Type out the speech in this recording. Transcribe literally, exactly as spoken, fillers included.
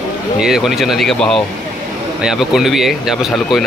ये देखो नीचे नदी का बहाव, और यहाँ पे कुंड भी है जहाँ पे हर कोई।